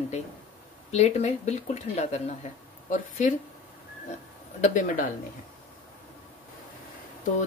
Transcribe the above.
घंटे प्लेट में बिल्कुल ठंडा करना है और फिर डब्बे में डालने हैं। तो।